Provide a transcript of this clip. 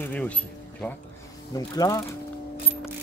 Aussi, tu vois. Donc là,